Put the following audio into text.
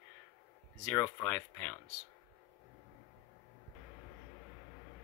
05 pounds.